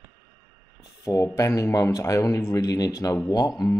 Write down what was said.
For bending moments, I only really need to know what